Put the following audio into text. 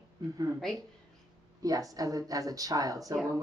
Mm-hmm. Right? Yes, as a child. So when